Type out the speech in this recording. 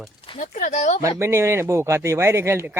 નકરા થાય હો. મારે બંને એને બહુ ખાતી વાયરે ખેલ.